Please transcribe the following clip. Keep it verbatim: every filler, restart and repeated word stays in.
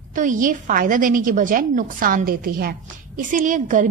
तो ये फायदा देने की बजाय नुकसान देती है। इसीलिए गर्मी।